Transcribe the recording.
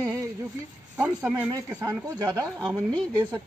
हैं जो कि कम समय में किसान को ज़्यादा आमदनी दे सकते।